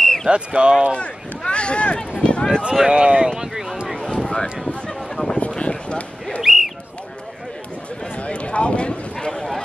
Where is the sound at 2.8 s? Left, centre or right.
Right.